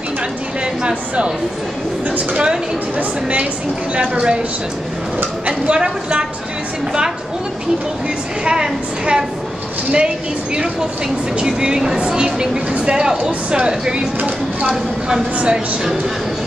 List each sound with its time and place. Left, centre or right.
0.8 s a woman's voice: right
3.0 s a woman's voice: right
5.7 s a woman's voice: right
8.5 s a woman's voice: right
14.2 s speech: right
15.4 s a woman's voice: centre